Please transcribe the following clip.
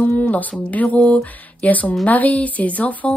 Dans son bureau, il y a son mari, ses enfants.